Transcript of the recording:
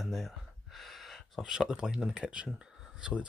In there. So I've shut the blind in the kitchen so that